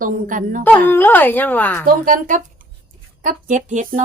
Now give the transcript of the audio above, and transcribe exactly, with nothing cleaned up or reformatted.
ตรงกันเนาะ ตรงเลยยังว่า ตรงกันกับกับเจ็บเห็ดเนาะ